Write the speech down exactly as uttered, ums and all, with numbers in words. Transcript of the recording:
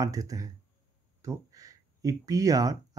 देते हैं। तो ये पी आर।